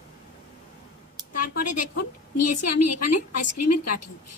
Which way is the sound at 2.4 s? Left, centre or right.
Left.